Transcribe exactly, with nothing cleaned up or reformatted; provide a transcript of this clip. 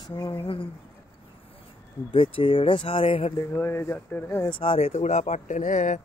बिच जेह्ड़े सारे छड्डे होए जट्ट ने, सारे धूड़ा पट्ट ने।